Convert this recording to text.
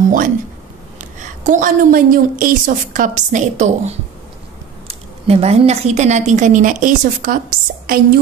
Kung ano man yung Ace of Cups na ito. Diba? Nakita natin kanina, Ace of Cups, a new